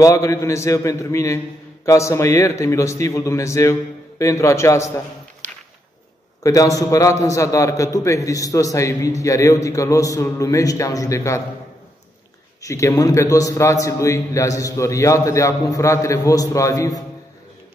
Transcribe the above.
Roagă lui Dumnezeu pentru mine, ca să mă ierte milostivul Dumnezeu pentru aceasta, că te-am supărat în zadar, că tu pe Hristos ai iubit, iar eu, ticălosul, lumește am judecat. Și chemând pe toți frații lui, le-a zis lor: iată de acum fratele vostru Aviv.